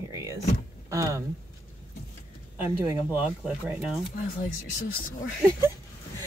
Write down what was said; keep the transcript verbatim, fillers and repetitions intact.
Here he is. Um, I'm doing a vlog clip right now. My legs are so sore.